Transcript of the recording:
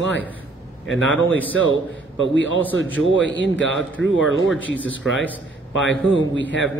Life. And not only so, but we also joy in God through our Lord Jesus Christ, by whom we have